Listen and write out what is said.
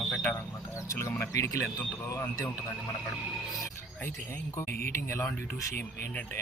పెట్టారనమాట. యాక్చువల్గా మన పీడికలు ఎంత ఉంటుందో అంతే ఉంటుందండి మన కడుపు. అయితే ఇంకో eating alone due to shame ఏంటంటే.